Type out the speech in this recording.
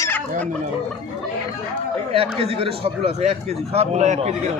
1 KG করে সবগুলো আছে, 1 কেজি সবগুলো 1 কেজি করে।